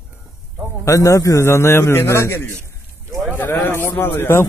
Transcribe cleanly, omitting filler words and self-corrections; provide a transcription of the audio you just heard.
Hadi ne yapıyorsunuz anlayamıyorum ben. Geliyor. Ben.